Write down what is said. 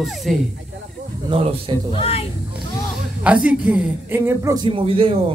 Sé, no lo sé todavía. Así que en el próximo video.